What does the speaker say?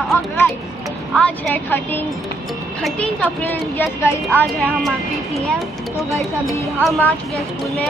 और गाइस आज है 13 अप्रैल। यस गाइस आज है हमारा PTM। तो गाइस अभी हम आ चुके हैं स्कूल में।